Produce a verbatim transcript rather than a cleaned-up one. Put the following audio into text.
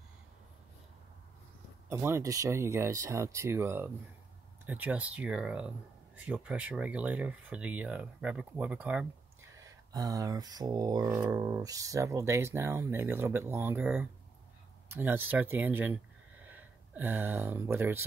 I wanted to show you guys how to um, adjust your uh, fuel pressure regulator for the uh, Weber, Weber carb uh, for several days now, maybe a little bit longer. And I'd start the engine, um, whether it's